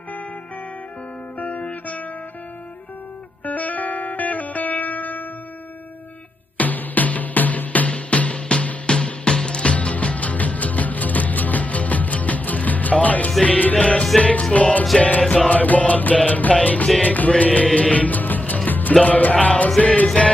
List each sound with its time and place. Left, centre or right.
1.4 s music: left
3.4 s music: left
6.6 s music: left
7.9 s music: left
15.5 s music: left
17.3 s music: left
19.8 s music: left